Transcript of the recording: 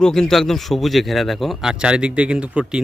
পুরো কিন্তু একদম সবুজে ঘেরা দেখো, আর চারিদিক দিয়ে কিন্তু পুরো টিন।